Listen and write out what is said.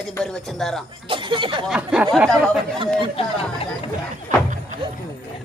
அதிபர் வச்சிருந்தாராம்.